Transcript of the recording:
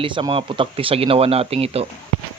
Sa mga putakti sa ginawa natin ito.